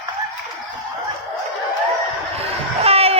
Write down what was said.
Ay.